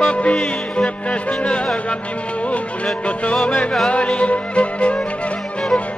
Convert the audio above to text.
Πίστεψε στην αγάπη μου που είναι τόσο μεγάλη.